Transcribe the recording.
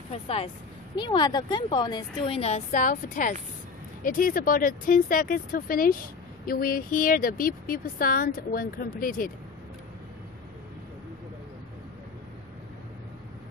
Precise. Meanwhile, the Genbone is doing a self-test. It takes about 10 seconds to finish. You will hear the beep beep sound when completed.